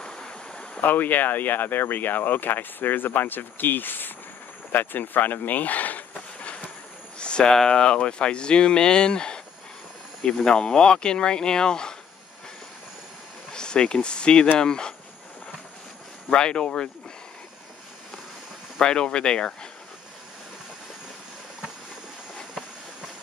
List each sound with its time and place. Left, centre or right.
0.0 s stream: centre
0.7 s speech: left
4.7 s a sound: left; by 7.5 s centre
7.5 s speech: centre
13.5 s speech: centre
16.3 s speech: centre
18.8 s speech: centre